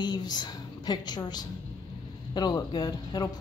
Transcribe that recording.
Leaves, pictures. It'll look good. It'll